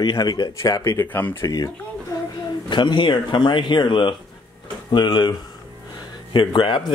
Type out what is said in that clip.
You how to get Chappie to come to you. Come here, come right here, Lulu. Here, grab